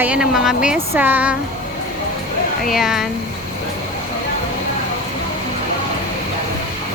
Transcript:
Ayan ang mga mesa. Ayan.